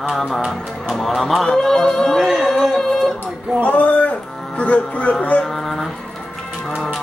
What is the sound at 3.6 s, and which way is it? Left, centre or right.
Speech, left.